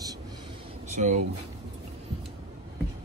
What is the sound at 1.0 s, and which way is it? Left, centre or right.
Speech, right.